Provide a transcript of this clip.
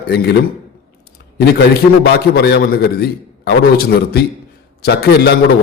എങ്കിലും ഇനി കഴിക്കുമ്പോൾ ബാക്കി പറയാമെന്ന് കരുതി അവിടെ വെച്ച് നിർത്തി. ചക്കയെല്ലാം കൂടെ.